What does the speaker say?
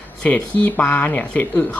เศษขี้ปลาเนี่ยเศษอึ